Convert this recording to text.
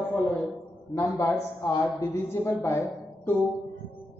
Following numbers are divisible by 2.